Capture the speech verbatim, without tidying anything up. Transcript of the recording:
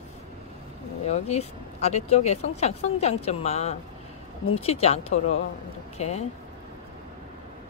여기 아래쪽에 성장, 성장점만 뭉치지 않도록 이렇게.